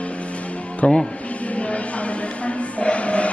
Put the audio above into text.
¿Cómo?